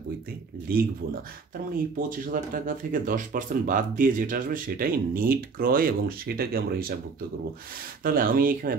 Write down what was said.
বইতে লিখবো না। তার মানে এই 25,000 টাকা থেকে 10% বাদ দিয়ে যেটা আসবে সেটাই নিট ক্রয় এবং সেটাকে আমরা হিসাবভুক্ত করব। তাহলে আমি এখানে